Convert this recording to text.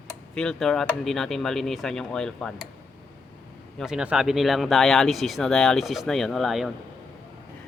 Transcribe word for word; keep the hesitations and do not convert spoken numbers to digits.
filter at hindi natin malinisan yung oil pan. Yung sinasabi nilang dialysis na dialysis na yon, wala yon.